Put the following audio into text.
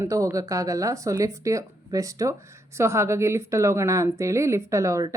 ಅಂತೂ ಹೋಗೋಕ್ಕಾಗಲ್ಲ. So lift best. So ಹಾಗಾಗಿ ಲಿಫ್ಟಲ್ಲಿ ಹೋಗೋಣ ಅಂತೇಳಿ ಲಿಫ್ಟಲ್ಲಿ ಹೊರಟೆ.